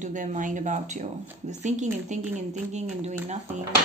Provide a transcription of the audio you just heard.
Their mind about you. They're thinking and thinking and thinking and doing nothing.